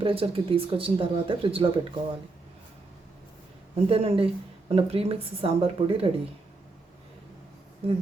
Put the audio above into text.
టెంపరేచర్కి తీసుకొచ్చిన తర్వాతే ఫ్రిడ్జ్లో పెట్టుకోవాలి. అంతేనండి, మన ప్రీమిక్స్ సాంబార్ పొడి రెడీ. ఇది.